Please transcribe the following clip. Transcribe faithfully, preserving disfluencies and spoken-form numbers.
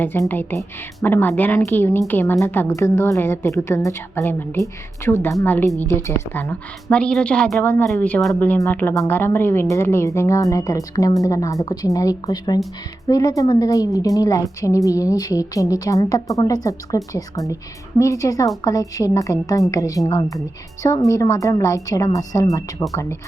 Present అయితే. మరి మధ్యాహ్నానికి ఈవినింగ్కి ఏమన్నా తగ్గుతుందో లేదా పెరుగుతుందో చెప్పలేమండి, చూద్దాం, మళ్ళీ వీడియో చేస్తాను. మరి ఈరోజు హైదరాబాద్ మరియు విజయవాడ బులియన్ మార్కెట్లో బంగారం మరియు వెండి ధరలు ఏ విధంగా ఉన్నాయో తెలుసుకునే ముందుగా నాదొక చిన్న రిక్వెస్ట్ ఫ్రెండ్స్, వీలైతే ముందుగా ఈ వీడియోని లైక్ చేయండి, వీడియోని షేర్ చేయండి, ఛానల్ తప్పకుండా సబ్స్క్రైబ్ చేసుకోండి. మీరు చేసే ఒక్క లైక్ షేర్ నాకు ఎంతో ఎంకరేజింగ్గా ఉంటుంది. సో మీరు మాత్రం లైక్ చేయడం అస్సలు మర్చిపోకండి.